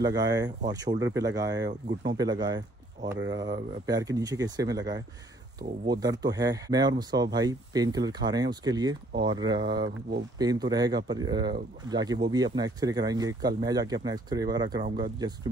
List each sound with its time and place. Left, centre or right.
0.0 s speech: centre